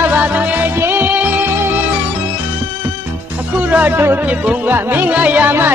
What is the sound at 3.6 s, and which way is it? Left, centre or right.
Speech, right.